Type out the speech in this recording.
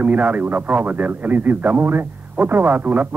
Terminare una prova dell'Elisir d'amore, ho trovato un'atmosfera.